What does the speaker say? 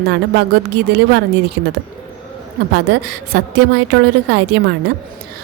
എന്നാണ് ഭഗവത്ഗീതയിൽ പറഞ്ഞിരിക്കുന്നത്. അപ്പം അത് സത്യമായിട്ടുള്ളൊരു കാര്യമാണ്.